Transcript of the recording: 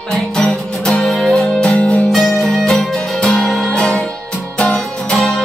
ไปข้างหลัง